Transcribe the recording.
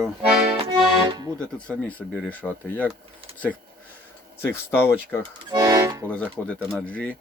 Будете тут самі собі рішати, як в цих вставочках, коли заходите на G.